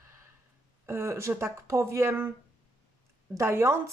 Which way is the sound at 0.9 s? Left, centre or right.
Right.